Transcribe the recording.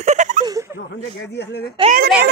এইজনী।